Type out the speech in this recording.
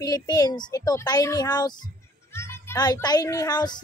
Philippines. Ito, tiny house. Ay, tiny house.